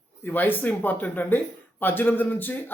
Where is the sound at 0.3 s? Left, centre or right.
Left.